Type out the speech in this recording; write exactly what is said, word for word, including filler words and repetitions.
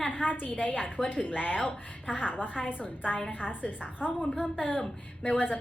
งาน ห้าจี ได้อย่างทั่วถึงแล้ว ถ้าหากว่าใครสนใจนะคะศึกษาข้อมูลเพิ่มเติม ไม่ว่าจะ